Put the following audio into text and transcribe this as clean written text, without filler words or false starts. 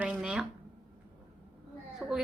들어있네요. 소고기.